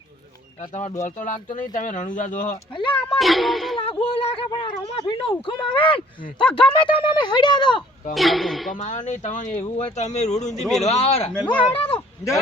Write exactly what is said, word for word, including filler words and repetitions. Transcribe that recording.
આ તમારો ડોલ તો લાગતો નહીં, તમે રણુજા દો. એટલે અમારે ડોલ તો લાગવો લાગે, પણ આ રોમાપીરનો હુકમ આવે ને તો ગમે તેમ અમે હેડ્યા દો. તો અમારે તો હુકમ આવ્યો નહીં, તમારે એવું હોય તો અમે રોડ ઊંધી મેલવા આવવાના. મેલવા. હેડ્યા દો.